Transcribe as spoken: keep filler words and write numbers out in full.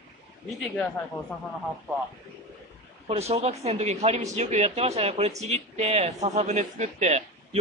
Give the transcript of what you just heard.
見てください、この笹の葉っぱ。これ小学生の時に帰り道よくやってましたね。これちぎって、笹舟作って。